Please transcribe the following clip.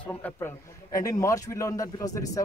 From April. And in March we learned that because there is